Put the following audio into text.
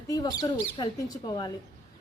ప్రతి ఒక్కరూ కల్పించుకోవాలి.